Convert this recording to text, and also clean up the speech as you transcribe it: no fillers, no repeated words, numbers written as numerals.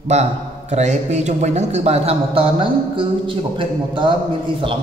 បាទ ការ៉េពីជុំវិញហ្នឹងគឺបានថា motor ហ្នឹងគឺជាប្រភេទ motor មានអ៊ីសូឡង់។